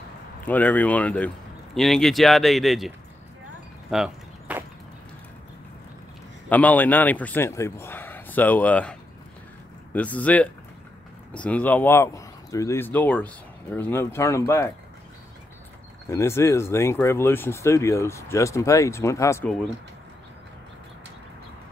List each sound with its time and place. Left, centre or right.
0.5 s speech: centre
3.9 s a sound: centre
6.5 s speech: centre
9.9 s speech: centre
16.1 s speech: centre